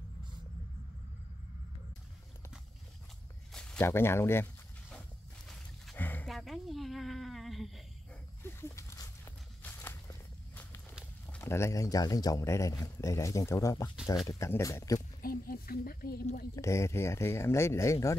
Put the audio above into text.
Chào cả nhà luôn đi em. Chào cả nhà. Lại lấy chồng để đây nè, để trên chỗ đó bắt cho cảnh đẹp đẹp chút. Em anh bắt đi em quay chứ. Thì em lấy để đó.